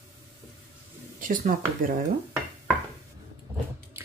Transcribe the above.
Чеснок убираю.